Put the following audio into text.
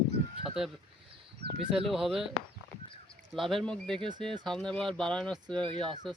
সাথে বিচেলেও হবে। লাভের মুখ দেখেছি, সামনেবার বাড়ানোর ইয়ে আছে।